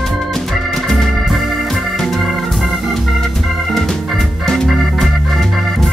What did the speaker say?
(no speech)